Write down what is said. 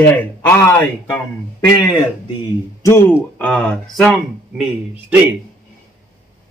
I compare the two, some mistake.